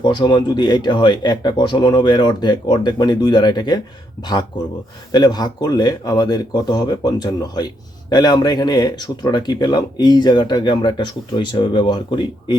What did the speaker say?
ক সমান যদি এইটা হয়, একটা ক সমান হবে এর অর্ধেক, অর্ধেক মানে 2 দ্বারা এটাকে ভাগ করব। তাহলে ভাগ করলে আমাদের কত হবে? 55 হয়। তাহলে আমরা এখানে সূত্রটা কি পেলাম? এই জায়গাটাকে আমরা একটা সূত্র হিসাবে ব্যবহার করি। এই।